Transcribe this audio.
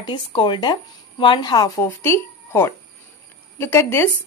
Is called one half of the whole. Look at this.